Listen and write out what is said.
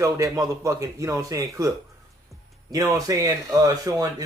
Showed that motherfucking, you know what I'm saying, clip. You know what I'm saying? Showing, you